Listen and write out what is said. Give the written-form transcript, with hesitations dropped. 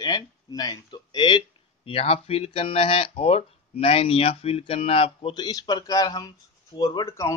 And 9। तो 8 यहाँ fill करना है और 9 यहाँ फिल करना है आपको। तो इस प्रकार हम फॉरवर्ड काउंट।